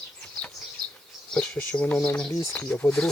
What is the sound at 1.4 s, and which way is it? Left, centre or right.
Speech, left.